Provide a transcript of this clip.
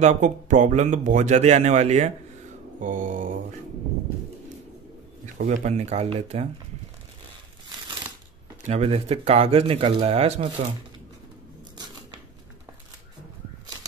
तो आपको प्रॉब्लम तो बहुत ज़्यादा आने वाली है। और इसको भी अपन निकाल लेते हैं। यहाँ पे देखते हैं कागज़ निकल रहा है इसमें तो।